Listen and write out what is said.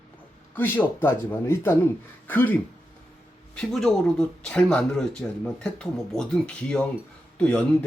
끝이 없다 하지만 일단은 그림 피부적으로도 잘 만들어졌지 하지만 태토 뭐 모든 기형 또 연대.